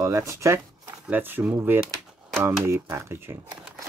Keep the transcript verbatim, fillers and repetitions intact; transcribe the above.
Let's check. Let's remove it from the packaging.